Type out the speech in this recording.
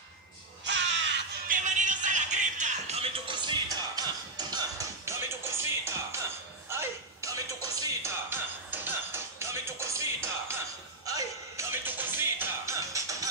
¡Ah! ¡Bienvenidos a la cripta! Dame tu cosita, ah, ah, dame tu cosita, ah, ay, dame tu cosita, ah, ah, dame tu cosita, ah, ay, dame tu cosita, ah.